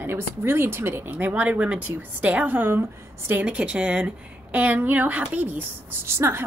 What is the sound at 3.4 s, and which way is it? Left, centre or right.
A woman's voice, centre.